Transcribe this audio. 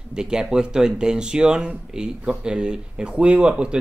De que ha puesto en tensión y el juego ha puesto